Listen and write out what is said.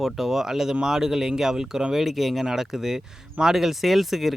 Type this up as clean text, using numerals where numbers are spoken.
ஃபோட்டோவோ அல்லது மாடுகள் எங்கே அவிழ்க்கிறோம், வேடிக்கை எங்கே நடக்குது, மாடுகள் சேல்ஸுக்கு.